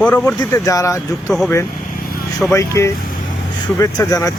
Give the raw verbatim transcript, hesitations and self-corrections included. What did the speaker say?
পরবর্তীতে যারা যুক্ত হবেন সবাইকে শুভেচ্ছা জানাচ্ছি।